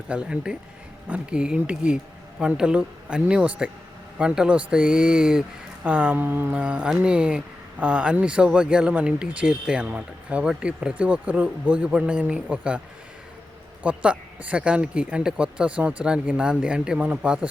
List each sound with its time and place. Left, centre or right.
0.1 s speech: centre; by 6.6 s right
6.6 s speech: centre
13.8 s speech: centre